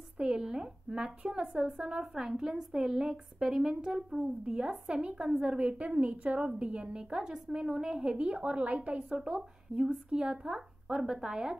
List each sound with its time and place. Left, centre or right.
0.2 s a woman's voice: centre